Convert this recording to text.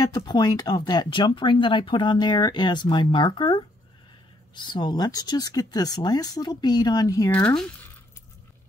At the point of that jump ring that I put on there as my marker. So let's just get this last little bead on here.